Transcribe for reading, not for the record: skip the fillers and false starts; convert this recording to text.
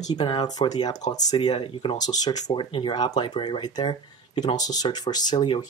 Keep an eye out for the app called Cydia. You can also search for it in your app library right there. You can also search for Sileo